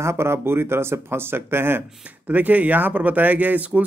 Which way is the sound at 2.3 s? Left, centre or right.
Right.